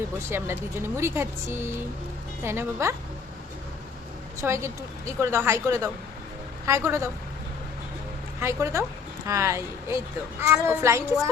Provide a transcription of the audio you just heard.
বসে আমরা দুজনে মুড়ি খাচ্ছি, তাই না বাবা? সবাইকে একটু ই করে দাও, হাই করে দাও, হাই করে দাও, হাই করে দাও, হাই। এই তো ও ফ্লাইং কিস।